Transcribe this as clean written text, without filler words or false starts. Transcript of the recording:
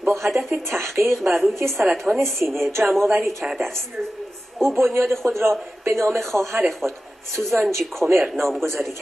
با هدف تحقیق بر روی سرطان سینه جمع‌آوری کرده است. او بنیاد خود را به نام خواهر خود سوزان جی کومر نامگذاری.